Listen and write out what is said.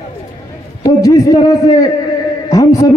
तो जिस तरह से हम सभी।